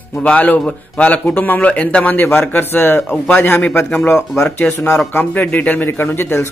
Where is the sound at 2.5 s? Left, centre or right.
Left.